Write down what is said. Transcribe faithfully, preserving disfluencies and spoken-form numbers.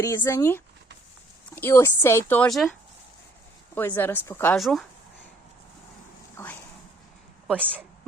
Різані. І ось цей теж. Ось зараз покажу. Ой. Ось.